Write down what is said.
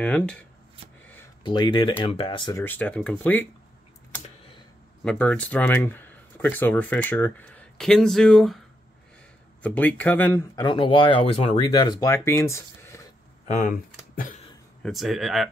And Bladed Ambassador, step and complete. My bird's thrumming. Quicksilver Fisher. Kinzu, the Bleak Coven. I don't know why I always want to read that as black beans.